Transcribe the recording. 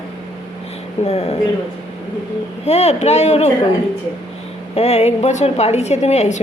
না, হ্যাঁ প্রায় ওরকম। হ্যাঁ, এক বছর পাড়িছে তুমি আইসো।